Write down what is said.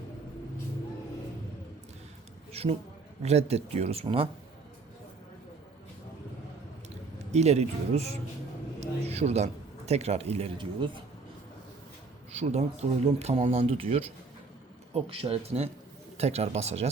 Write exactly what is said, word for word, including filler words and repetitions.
Şunu reddet diyoruz buna. İleri diyoruz. Şuradan tekrar ileri diyoruz. Şuradan kurulum tamamlandı diyor. Ok işaretine tekrar basacağız.